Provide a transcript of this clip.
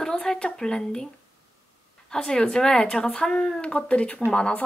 살짝 블렌딩. 사실 요즘에 제가 산 것들이 조금 많아서.